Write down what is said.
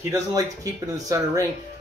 He doesn't like to keep it in the center ring.